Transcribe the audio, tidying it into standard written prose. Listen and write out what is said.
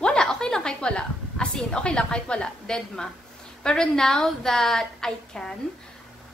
Wala, okay lang kahit wala. As in, okay lang kahit wala. Deadma. Pero now that I can,